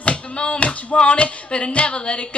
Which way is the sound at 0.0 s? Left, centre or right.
Left.